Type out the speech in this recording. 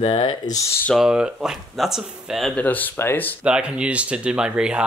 There is so, like, that's a fair bit of space that I can use to do my rehab.